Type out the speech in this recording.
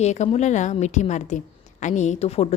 एका मुलाला मिठी मारते आणि तो फोटो.